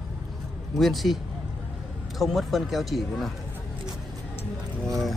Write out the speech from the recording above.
Nguyên si, không mất phân keo chỉ luôn nào. Rồi.